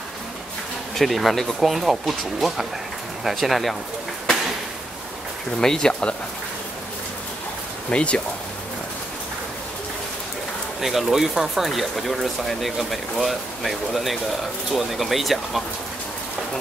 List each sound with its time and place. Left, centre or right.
0.9 s speech: centre
1.7 s speech: centre
5.6 s speech: centre
7.9 s speech: left
10.8 s speech: centre